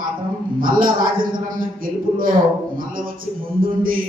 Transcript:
మాత్రం మళ్ళా రాజేంద్రన్న గెలుపులో మళ్ళా వచ్చి ముందుండి.